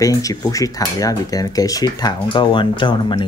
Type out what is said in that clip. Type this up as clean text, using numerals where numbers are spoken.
Peb yeej tsis pub sib tham li os, vim tias kev sib tham ua nkauj ua nraug no mas nws.